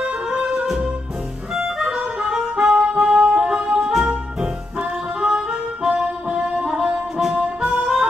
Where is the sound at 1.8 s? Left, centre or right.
Centre.